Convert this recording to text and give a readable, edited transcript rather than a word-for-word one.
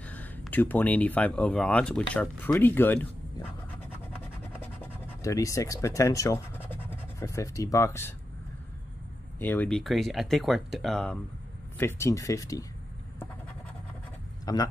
2.85 over odds, which are pretty good. Yeah. 36 potential for 50 bucks. It would be crazy. I think we're at 1550. I'm not.